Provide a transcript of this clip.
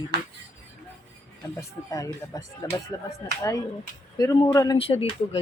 Labas na tayo, labas, labas, labas na tayo. Pero mura lang siya dito, guys.